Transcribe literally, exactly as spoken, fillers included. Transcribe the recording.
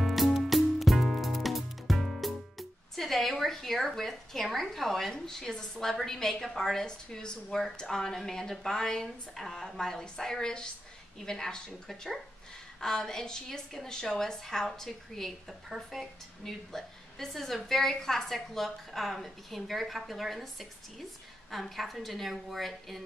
Today we're here with Cameron Cohen. She is a celebrity makeup artist who's worked on Amanda Bynes, uh, Miley Cyrus, even Ashton Kutcher. Um, and she is gonna show us how to create the perfect nude lip. This is a very classic look. Um, it became very popular in the sixties. Um, Catherine Deneuve wore it in